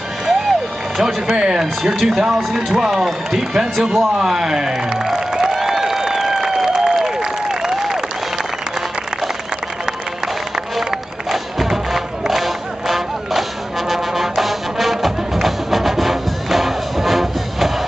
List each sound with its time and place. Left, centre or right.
0.3 s music: centre
1.3 s speech: centre
4.9 s a sound: centre
10.5 s crowd: centre